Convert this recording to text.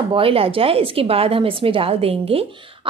Boil आ जाए इसके बाद हम इसमें डाल देंगे।